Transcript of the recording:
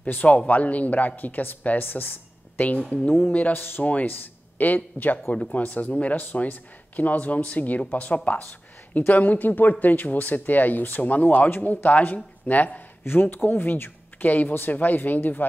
Pessoal, vale lembrar aqui que as peças têm numerações e, de acordo com essas numerações, que nós vamos seguir o passo a passo. Então é muito importante você ter aí o seu manual de montagem, né, junto com o vídeo, porque aí você vai vendo e vai